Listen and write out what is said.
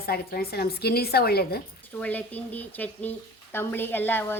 ಆಗುತ್ತೆ ಫ್ರೆಂಡ್ಸ್. ನಮ್ಮ ಸ್ಕಿನ್ನಿಗೆ ಸಹ ಒಳ್ಳೇದು. ಅಷ್ಟು ಒಳ್ಳೆ ತಿಂಡಿ, ಚಟ್ನಿ, ತಂಬಳಿ ಎಲ್ಲ.